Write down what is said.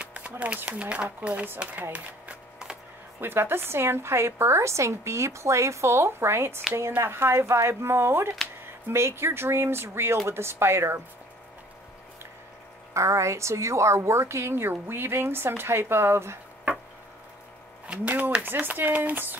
What else for my aquas? Okay. We've got the Sandpiper saying be playful, right? Stay in that high vibe mode. Make your dreams real with the spider. All right, so you are working, you're weaving some type of new existence.